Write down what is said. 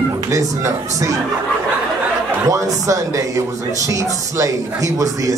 Listen up. See, one Sunday it was a chief slave. He was the